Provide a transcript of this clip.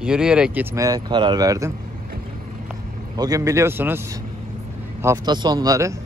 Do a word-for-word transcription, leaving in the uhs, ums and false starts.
Yürüyerek gitmeye karar verdim. Bugün biliyorsunuz hafta sonları.